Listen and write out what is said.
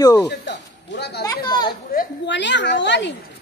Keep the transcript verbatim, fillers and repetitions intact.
বলে হাওয়া নেই।